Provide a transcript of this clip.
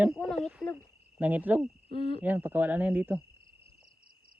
Unang itlog. Nangitlog. Yan, pagkawala na yan dito.